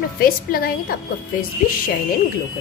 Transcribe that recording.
अपने फेस पे लगाएंगे तो आपका फेस भी shine and glow करेगा।